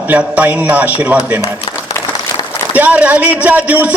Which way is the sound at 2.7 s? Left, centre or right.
Centre.